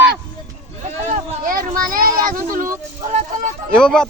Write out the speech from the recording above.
এ বাবা।